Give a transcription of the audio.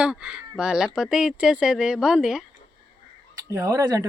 బాగాలేకపోతే ఇచ్చేసేది. బాగుంది. యావరేజ్ అంటే.